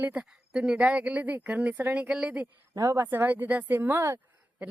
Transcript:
લીધા, તુરની ડાળે કરી લીધી, ઘરની સરણી કરી લીધી, હવે પાછા વાવી દીધા છે મગ.